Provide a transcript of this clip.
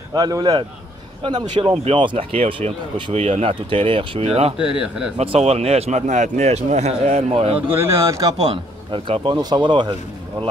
الأولاد نعملوا شي l'ambiance، نحكيو شي، نضحكوا شوية، نعتوا تاريخ شوية. تاريخ لازم. ما تصورناش، ما تنعتناش، المهم. تقول لها الكابون. الكابون وصوروها والله.